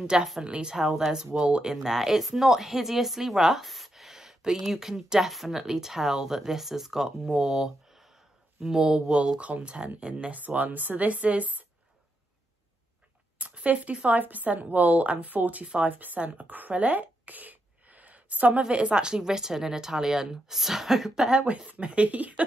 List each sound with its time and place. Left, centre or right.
0.0 s speech: centre
13.4 s speech: right; by 21.4 s centre
21.6 s speech: right